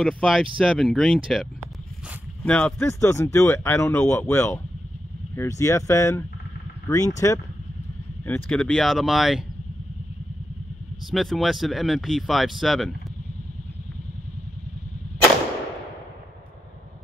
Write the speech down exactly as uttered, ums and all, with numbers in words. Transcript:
To five seven green tip. Now, if this doesn't do it, I don't know what will. Here's the F N green tip, and it's gonna be out of my Smith and Wesson M and P five seven.